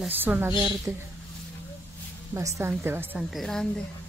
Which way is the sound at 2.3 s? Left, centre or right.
Centre.